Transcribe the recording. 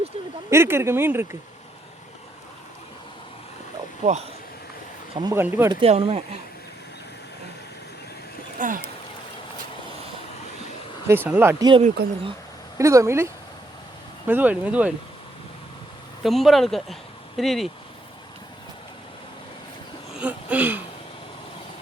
இருக்கு இருக்கு, மீன் இருக்கு. அப்பா, கம்பு கண்டிப்பாக எடுத்தே ஆகணுமே. கைஸ், நல்லா அடியில் போய் உட்காந்துருக்கான். இழுக்கோ மீன், மெதுவா இழு, மெதுவா இழு. டெம்பராக இருக்க. இரு இரு.